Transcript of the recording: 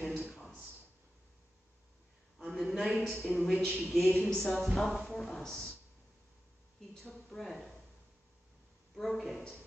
Pentecost. On the night in which he gave himself up for us, he took bread, broke it,